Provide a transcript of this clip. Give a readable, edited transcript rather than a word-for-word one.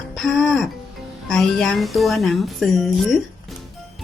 ภาพไปยังตัวหนังสือ